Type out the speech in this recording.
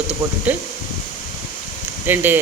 கொத்து போட்டுட்டு 2.